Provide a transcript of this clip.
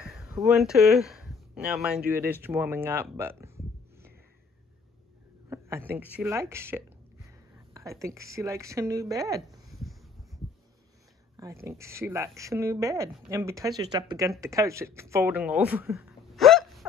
Winter. Now, mind you, it is warming up, but I think she likes it. I think she likes her new bed. I think she likes her new bed. And because it's up against the couch, it's folding over.